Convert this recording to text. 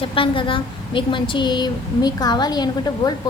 చెప్పాను కదా, మీకు కావాలి అనుకుంటే వరల్డ్.